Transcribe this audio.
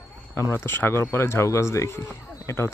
আমরা তো সাগর পাড়ে ঝাউ গাছ দেখি, এটা।